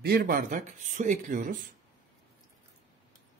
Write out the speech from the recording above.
Bir bardak su ekliyoruz.